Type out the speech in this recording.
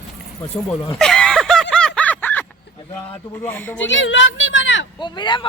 પછી શું બોલવાનું? આ તો બધું આમ તો બોલે. વ્લોગ નહીં બનાવ. ઊભી રે.